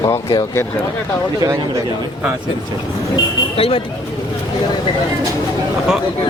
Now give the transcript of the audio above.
Okay okay. ആ, ശരി ശരി. കൈമാറ്റി. അപ്പോൾ.